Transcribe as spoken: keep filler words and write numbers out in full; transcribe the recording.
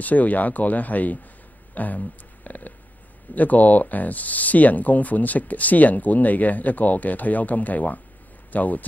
需要有一個咧係誒一個誒私人供款式、私人管理嘅一個嘅退休金計劃，就。